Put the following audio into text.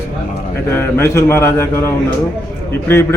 అయితే మైసూర్ మహారాజా కూడా ఉన్నారు. ఇప్పుడే.